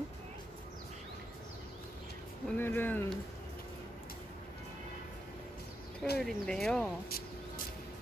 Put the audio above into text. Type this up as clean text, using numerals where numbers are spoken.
오늘은 토요일인데요.